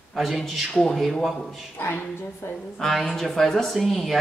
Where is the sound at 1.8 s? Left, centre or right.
Left.